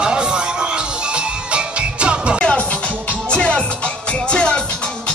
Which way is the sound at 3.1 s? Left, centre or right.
Left.